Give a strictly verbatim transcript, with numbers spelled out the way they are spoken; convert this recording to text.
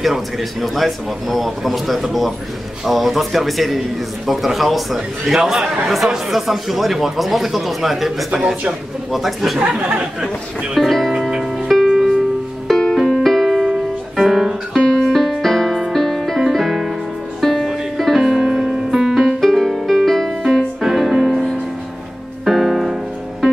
Первого, скорее всего, не узнаете, вот, но потому что это было э, в двадцать первой серии из Доктора Хауса. Играл за сам, за сам Хью Лори, вот, возможно, кто-то узнает, я без понятия. Вот так слушай.